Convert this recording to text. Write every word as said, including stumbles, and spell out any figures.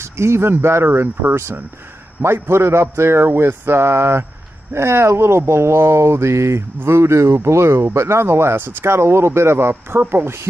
Even better in person. Might put it up there with uh, eh, a little below the Voodoo Blue, but nonetheless, it's got a little bit of a purple hue.